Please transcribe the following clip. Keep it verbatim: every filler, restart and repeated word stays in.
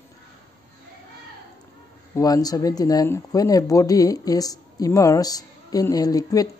one seventy-nine. When a body is immersed in a liquid.